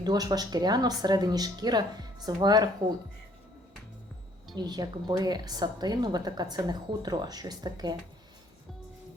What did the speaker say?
Підошва шкіряна, всередині шкіра, зверху якби сатинова, така, це не хутро, а щось таке.